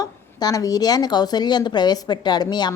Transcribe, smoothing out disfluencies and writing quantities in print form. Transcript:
తన వీర్యాన్ని కౌసల్యందు ప్రవేశపెట్టాడు. మీ